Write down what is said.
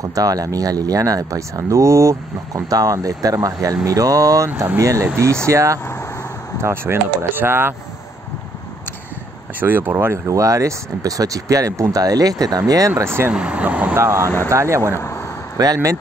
Contaba la amiga Liliana de Paysandú, nos contaban de Termas de Almirón, también Leticia. Estaba lloviendo por allá. Ha llovido por varios lugares. Empezó a chispear en Punta del Este también. Recién nos contaba Natalia. Bueno, realmente.